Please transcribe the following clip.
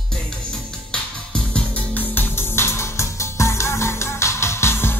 Thanks.